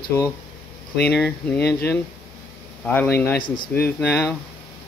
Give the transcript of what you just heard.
Tool cleaner in the engine, idling nice and smooth now.